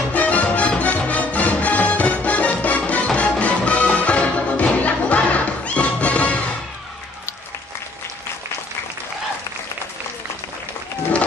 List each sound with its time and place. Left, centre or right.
0.1 s music: left